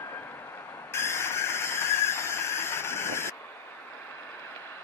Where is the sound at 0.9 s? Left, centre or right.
Left.